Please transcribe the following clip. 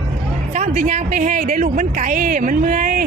ซ้ำสิย่างไปแห่อีกได้ลูก มันไกล มันเมื่อย